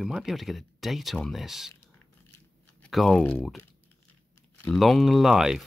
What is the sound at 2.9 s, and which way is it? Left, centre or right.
Speech, centre.